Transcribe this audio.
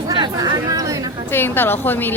จริงแต่ละคนมี